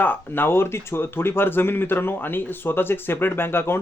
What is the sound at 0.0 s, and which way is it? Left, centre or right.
Speech, left.